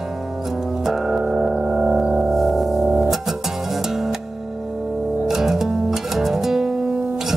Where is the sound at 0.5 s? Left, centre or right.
Centre.